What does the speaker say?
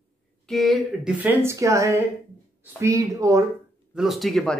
कि डिफरेंस क्या है स्पीड और वेलोसिटी के बारे।